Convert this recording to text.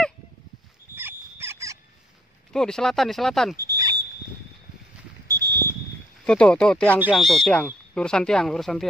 Tuh di selatan, di selatan. Tuh, tuh, tuh, tiang, tiang, tuh, tiang. Lurusan tiang, lurusan tiang.